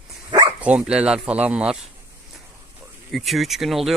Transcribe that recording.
Kompleler falan var. 2-3 gün oluyor.